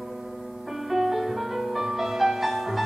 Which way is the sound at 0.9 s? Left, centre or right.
Centre.